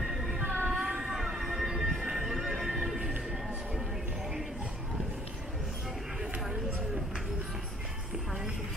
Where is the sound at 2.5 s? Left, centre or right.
Centre.